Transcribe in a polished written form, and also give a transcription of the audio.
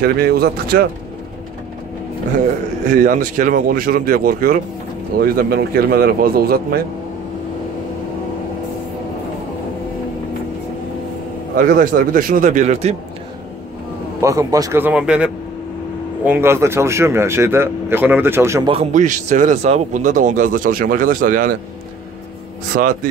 Kelimeyi uzattıkça yanlış kelime konuşurum diye korkuyorum. O yüzden ben o kelimeleri fazla uzatmayayım. Arkadaşlar bir de şunu da belirteyim. Bakın başka zaman ben hep 10 gazda çalışıyorum ya, şeyde ekonomide çalışıyorum. Bakın bu iş sefer hesabı, bunda da 10 gazda çalışıyorum arkadaşlar. Yani saatli.